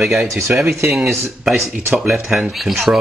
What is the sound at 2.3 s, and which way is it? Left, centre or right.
Speech, centre.